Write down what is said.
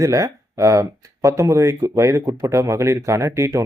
இதில் 19 வயதுக்குட்பட்ட மகளிருக்கான T20.